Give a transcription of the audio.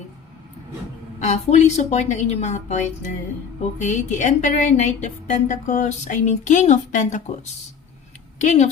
Fully support ng inyong mga partner. Okay? The Emperor, Knight of Pentacles, I mean King of Pentacles. King of